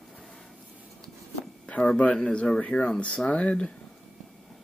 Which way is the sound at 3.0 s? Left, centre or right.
Left.